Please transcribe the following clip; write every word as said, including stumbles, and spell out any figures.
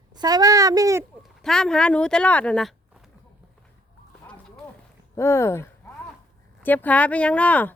ใส่ว่ามีถามหาหนูตลอดอะนะ เออ เจ็บขาไปยังเนาะ